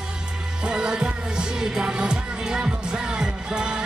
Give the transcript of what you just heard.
흘러가는 시간 멍하니 한번 바라봐.